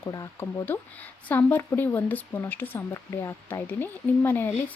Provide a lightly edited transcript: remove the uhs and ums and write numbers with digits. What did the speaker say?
ಕೂಡ ಹಾಕ್ಕೊಬೋದು. ಸಾಂಬಾರು ಪುಡಿ 1 ಸ್ಪೂನಷ್ಟು ಸಾಂಬಾರು ಪುಡಿ ಹಾಕ್ತಾಯಿದ್ದೀನಿ. ನಿಮ್ಮ ಮನೆಯಲ್ಲಿ.